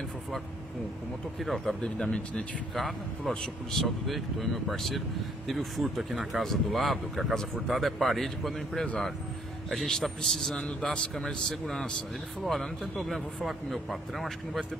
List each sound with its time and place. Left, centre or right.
1.4 s speech: centre
1.8 s a man's voice: centre
2.7 s speech: centre
9.8 s a man's voice: centre
13.1 s speech: centre